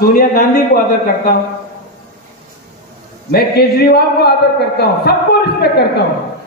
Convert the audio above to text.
सोनिया गांधी को आदर करता हूं, मैं केजरीवाल को आदर करता हूं, सबको रिस्पेक्ट करता हूं।